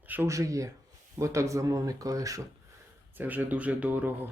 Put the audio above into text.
Що вже є. Бо так замовник каже, що це вже дуже дорого.